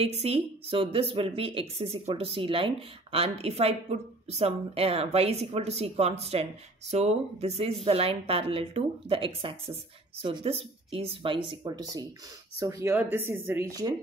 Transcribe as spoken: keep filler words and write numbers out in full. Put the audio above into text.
Take C, so this will be x is equal to c line, and if I put some uh, y is equal to c constant, so this is the line parallel to the x-axis. So this is y is equal to c. So here this is the region.